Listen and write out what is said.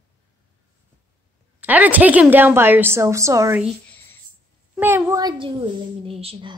I had to take him down by yourself, sorry. Man, why do elimination?